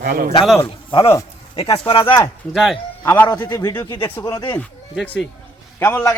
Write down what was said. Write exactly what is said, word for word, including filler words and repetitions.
ভালো। ভালো। এই কাজ করা যায়? যায়। আমার অতিথি ভিডিও কি দেখছো কোনোদিন? দেখছি। কেমন লাগে?